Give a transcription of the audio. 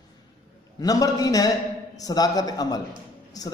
Number 3 है सदाकत अमल।